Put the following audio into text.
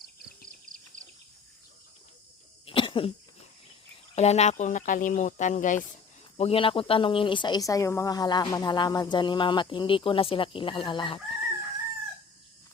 Wala na akong nakalimutan, guys. Huwag niyo na akong tanungin isa-isa yung mga halaman-halaman dyan ni Mama at hindi ko na sila kilala lahat.